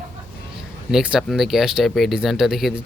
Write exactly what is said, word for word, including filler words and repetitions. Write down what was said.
Next আপনাদের cash টাইপের ডিজাইনটা দেখিয়ে দিচ্ছি।